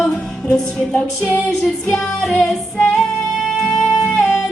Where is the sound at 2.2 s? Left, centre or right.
Centre.